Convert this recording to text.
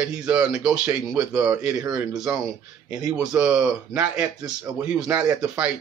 He's negotiating with Eddie Hearn in the zone, and he was not at this. Well, he was not at the fight.